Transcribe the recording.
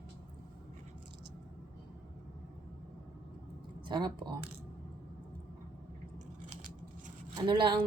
Sarap oh. Ano lang ang